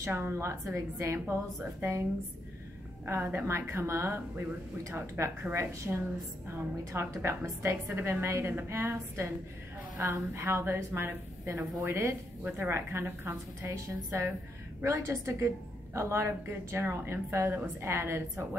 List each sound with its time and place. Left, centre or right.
0.0 s a woman's voice: right
1.3 s a woman's voice: right
3.2 s a woman's voice: right
3.4 s a woman's voice: right
12.4 s a woman's voice: right